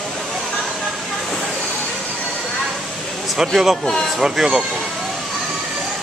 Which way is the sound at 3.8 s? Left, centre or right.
Left.